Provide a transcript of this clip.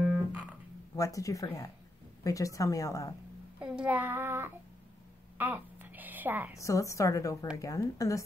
What did you forget? Wait, just tell me out loud. The F sharp. So let's start it over again. And this